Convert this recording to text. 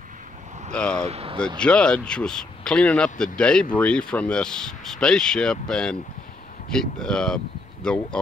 The judge was cleaning up the debris from this spaceship, and the